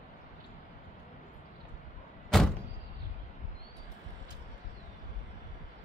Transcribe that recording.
(no speech)